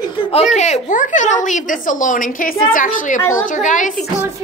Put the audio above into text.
Okay, we're going to leave this alone in case it's actually a poltergeist.